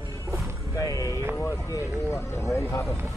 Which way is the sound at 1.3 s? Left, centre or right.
Left.